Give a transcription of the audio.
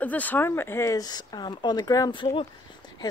This home has, on the ground floor, has